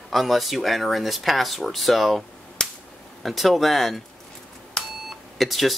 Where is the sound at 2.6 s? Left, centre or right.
Centre.